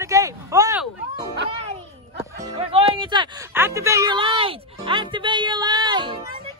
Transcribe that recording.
The gate. Whoa! We're going inside. Activate your lights. Activate your lights.